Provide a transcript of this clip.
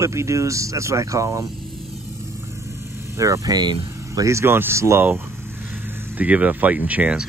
Whippy doos, that's what I call them. They're a pain, but he's going slow to give it a fighting chance.